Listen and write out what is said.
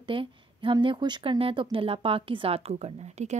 हमने खुश करना है तो अपने अल्लाह पाक की ज़ात को करना है, ठीक है।